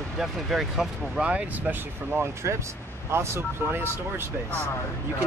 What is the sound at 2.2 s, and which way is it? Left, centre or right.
Speech, right.